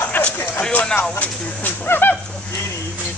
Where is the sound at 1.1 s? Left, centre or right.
Left.